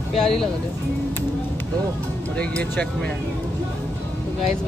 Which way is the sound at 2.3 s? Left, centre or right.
Centre.